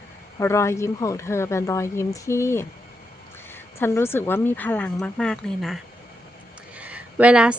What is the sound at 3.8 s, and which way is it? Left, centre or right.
Speech, centre.